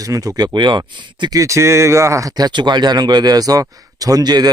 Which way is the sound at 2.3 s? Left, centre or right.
Right.